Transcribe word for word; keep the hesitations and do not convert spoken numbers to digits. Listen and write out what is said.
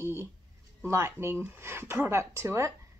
Lightening product to it.